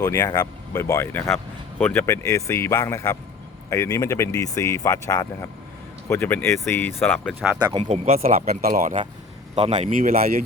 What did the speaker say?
ตัวนี้ครับบ่อยๆนะครับควรจะเป็น AC บ้างนะครับไอ้นี้มันจะเป็น DC fast charge นะครับ ควรจะเป็น AC สลับกันชาร์จ แต่ของผมก็สลับกันตลอดฮะตอนไหนมีเวลาเยอะ